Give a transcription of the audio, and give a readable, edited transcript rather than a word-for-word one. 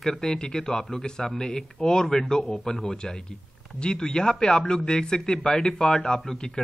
करते हैं, ठीक है, तो आप लोग के सामने एक और विंडो ओपन हो जाएगी जी। तो यहाँ पे आप लोग देख सकते हैं बाय डिफ़ॉल्ट आप लोग की।